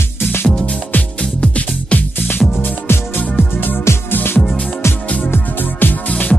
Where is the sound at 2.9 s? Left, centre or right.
Left.